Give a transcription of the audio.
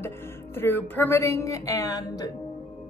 Through permitting and